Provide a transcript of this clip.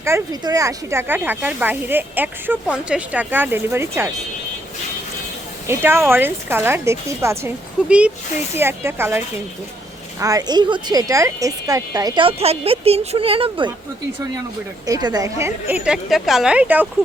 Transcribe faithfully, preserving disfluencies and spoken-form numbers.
ঢাকার ভিতরে আশি টাকা, ঢাকার বাহিরে একশো পঞ্চাশ টাকা ডেলিভারি চার্জ। এটা অরেঞ্জ কালার, দেখতেই পাচ্ছেন, খুবই প্রিটি একটা কালার কিন্তু। আর এই হচ্ছে এটার স্কার্টটা, এটাও থাকবে তিনশো নিরানব্বই। মাত্র তিনশো নিরানব্বই টাকা। এটা দেখেন, এটা একটা কালার, এটাও খুব।